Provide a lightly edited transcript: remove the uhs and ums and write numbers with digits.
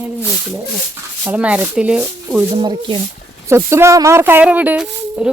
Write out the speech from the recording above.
കേൾക്കില്ല. അവിടെ മരത്തിൽ ഉഴുതു മറിക്കുകയാണ്. സ്വത്ത് മാർ കയറ് വിട്. ഒരു.